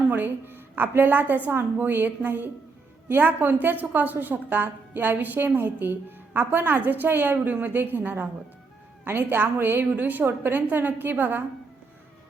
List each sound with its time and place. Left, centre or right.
0.1 s a woman's voice: right